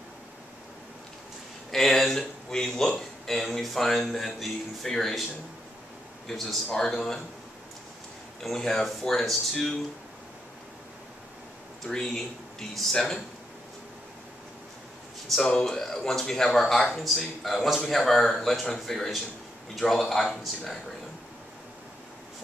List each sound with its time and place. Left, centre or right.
1.7 s a man's voice: centre
6.2 s a man's voice: centre
8.4 s speech: centre
11.8 s speech: centre
15.2 s a man's voice: centre